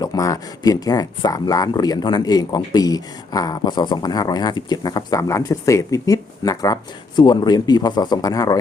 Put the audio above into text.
ออกมาเพียงแค่ 3 ล้านเหรียญเท่านั้นเองของปีพศ 2557 นะครับ 3 ล้านเศษๆนิดๆนะครับ ส่วนเหรียญปีพศ